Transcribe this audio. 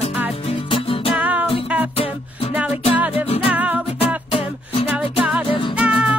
High priest. Now we have him, now we got him, now we have him, now we got him, now.